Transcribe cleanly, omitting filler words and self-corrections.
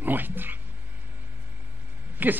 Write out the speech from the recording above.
Nuestra. ¿Qué